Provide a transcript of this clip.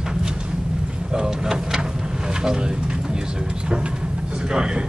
Oh, no, probably users. How's it going, Eddie?